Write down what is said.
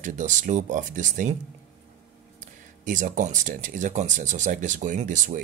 The slope of this thing is a constant. So cyclist going this way.